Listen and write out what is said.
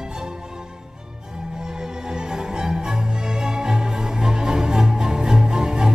(no speech)